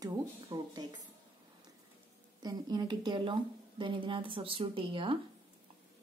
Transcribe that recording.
2 root x. Then ഇങ്ങനെ കിട്ടിയല്ലോ. Then ഇതിനകത്ത് സബ്സ്റ്റിറ്റ്യൂട്ട് ചെയ്യുക.